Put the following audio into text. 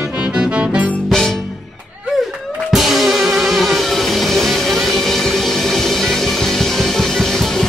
(no speech)